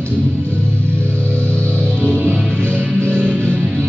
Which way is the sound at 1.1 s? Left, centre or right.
Left.